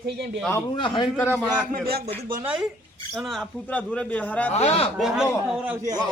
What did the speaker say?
થઈ જાય બે. આબરૂના હૈન કર્યા મારા. શાક ને બેક બધું બનાવી અને આ ફૂતરા જોડે બેહારા હા, બેહારી ખવડાવશે.